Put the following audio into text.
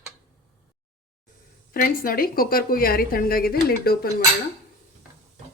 Friends ನೋಡಿ, cooker ಕೂಗಿ ಯಾರಿ ತಣ್ಣಗಾಗಿದೆ. ಲಿಡ್ ಓಪನ್ ಮಾಡೋಣ.